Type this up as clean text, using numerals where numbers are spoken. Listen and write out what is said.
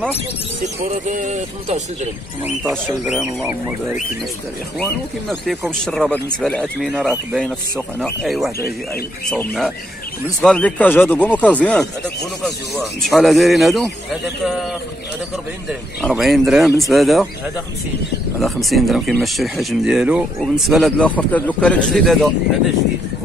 السيبور هذا 18 درهم. 18 درهم، اللهم بارك. كما شفت الاخوان، وكما قلت لكم الشرابه بالنسبة للاثمنه راه باينة في السوق هنا، اي واحد غيجي يتصاوب معاه. بالنسبة les cages هادو bonne occasion ياك؟ هذاك bonne occasion. شحال دايرين هادو؟ هذاك 40 درهم. 40 درهم. بالنسبة هذا؟ هذا 50. هذا 50 درهم كما شفتوا الحجم ديالو. وبالنسبة لهذا الآخر هذا لوكال جديد هذا. هذا جديد.